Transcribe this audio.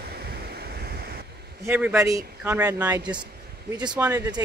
Hey everybody, Conrad and I just wanted to take